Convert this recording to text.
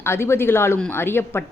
அதிபதிகளாலும் அறியப்பட்ட.